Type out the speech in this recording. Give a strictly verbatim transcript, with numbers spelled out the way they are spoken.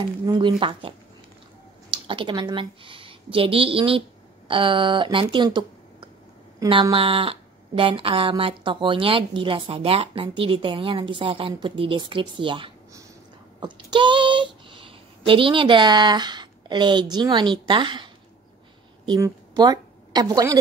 Nungguin paket. Oke teman-teman. Jadi ini eh, nanti untuk nama dan alamat tokonya di Lazada, nanti detailnya nanti saya akan put di deskripsi ya. Oke. Jadi ini ada legging wanita import, eh pokoknya.